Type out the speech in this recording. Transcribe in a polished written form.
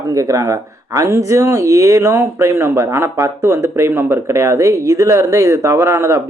அப்படின்னு கேட்குறாங்க. 5உம் 7உம் prime number, ஆனால் 10 வந்து ப்ரைம் நம்பர் கிடையாது. இதுல இருந்தே இது தவறானது.